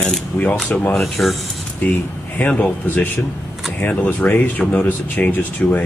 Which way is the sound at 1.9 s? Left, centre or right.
Left.